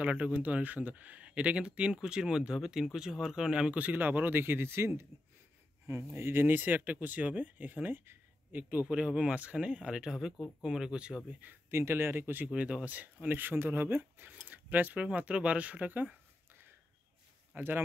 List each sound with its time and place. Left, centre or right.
0.0 s speech: centre
11.7 s speech: right
12.5 s speech: centre
17.6 s speech: right